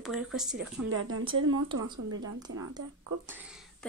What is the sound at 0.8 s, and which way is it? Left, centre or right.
Speech, right.